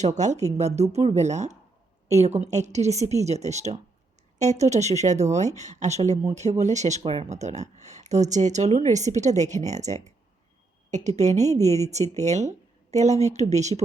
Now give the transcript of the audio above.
সকাল কিংবা দুপুরবেলা এইরকম একটি রেসিপিই যথেষ্ট। এতটা সুস্বাদু হয় আসলে মুখে বলে শেষ করার মতো না। তো হচ্ছে চলুন রেসিপিটা দেখে নেওয়া যাক। একটি প্যানে দিয়ে দিচ্ছি তেল। তেল আমি একটু বেশি।